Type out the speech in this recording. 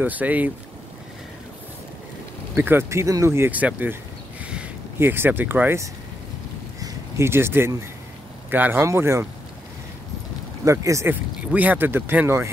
Saved. Because Peter knew he accepted Christ. He just didn't. God humbled him. Look, it's if we have to depend on